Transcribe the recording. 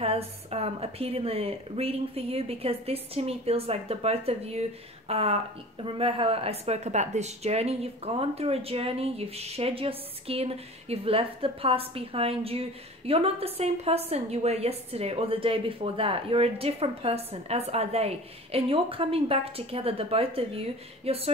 Has appeared in the reading for you, because this to me feels like the both of you are, remember how I spoke about this journey? You've gone through a journey, you've shed your skin, you've left the past behind you. You're not the same person you were yesterday or the day before that. You're a different person, as are they. And you're coming back together, the both of you. You're so